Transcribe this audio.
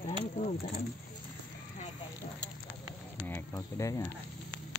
Nè coi cái đế nè.